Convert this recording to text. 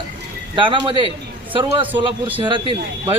दानामध्ये सर्व सोलापूर शहरातील भाविक.